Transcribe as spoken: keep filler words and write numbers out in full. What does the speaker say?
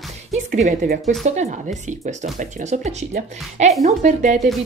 Iscrivetevi a questo canale, sì, questo è un pettine sopracciglia, e non perdetevi.